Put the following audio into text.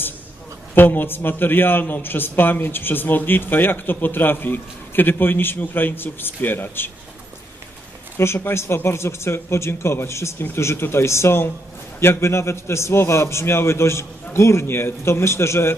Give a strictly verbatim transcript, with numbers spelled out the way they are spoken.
Pomoc materialną, przez pamięć, przez modlitwę, jak to potrafi, kiedy powinniśmy Ukraińców wspierać. Proszę Państwa, bardzo chcę podziękować wszystkim, którzy tutaj są. Jakby nawet te słowa brzmiały dość górnie, to myślę, że